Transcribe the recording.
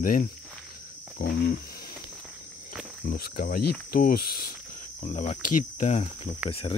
Andén con los caballitos, con la vaquita, los becerritos.